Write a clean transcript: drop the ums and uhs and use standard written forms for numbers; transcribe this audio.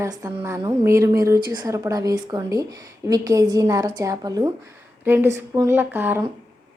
వేస్తున్నాను. మీరు మీ రుచికి సరిపడా వేసుకోండి. ఇవి కేజీన్నర చేపలు. 2 స్పూన్ల కారం.